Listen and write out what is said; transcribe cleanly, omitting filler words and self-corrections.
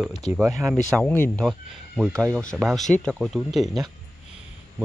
Chỉ với 26.000 thôi. 10 cây con sẽ bao ship cho cô chú anh chị nhé.